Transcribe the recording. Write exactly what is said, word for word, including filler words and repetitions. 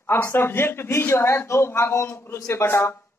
अब सब्जेक्ट भी जो है दो भागों में मुख्य रूप से बटा।